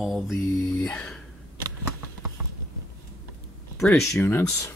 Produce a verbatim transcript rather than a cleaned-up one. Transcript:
All the British units.